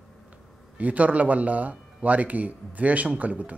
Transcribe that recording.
ఇతరుల వల్ల వారికి ద్వేషం కలుగుతుంది.